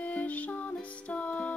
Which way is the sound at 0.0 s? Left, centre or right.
Left.